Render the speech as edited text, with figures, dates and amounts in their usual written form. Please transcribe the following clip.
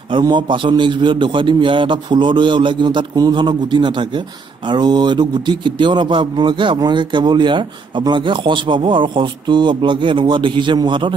আৰু মই পাছত নেক্সট ভিডিঅ'ত দেখুৱাই দিম, ইয়াৰ এটা ফুলৰ দৰে ওলায়, কিন্তু তাত কোনো ধৰণৰ গুটি নাথাকে। আৰু এইটো গুটি কেতিয়াও নাপায় আপোনালোকে। আপোনালোকে কেৱল ইয়াৰ আপোনালোকে সচ পাব। আৰু সচটো আপোনালোকে এনেকুৱা দেখিছে মোৰ হাতত।